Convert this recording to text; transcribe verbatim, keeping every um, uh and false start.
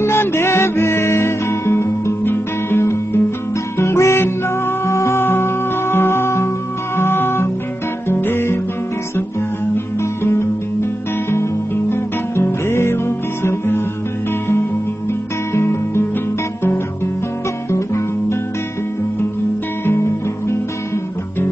Ndebe, ngwino ndebe ubwiza bwawe, ndebe ubwiza bwawe.